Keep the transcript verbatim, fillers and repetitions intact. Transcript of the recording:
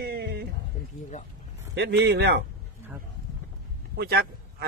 เป็นผีก็ เห็นผีอีกแล้ว ครับ รู้จัก